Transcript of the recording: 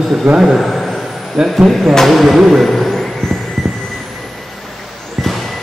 The driver. That 10 car is your leader.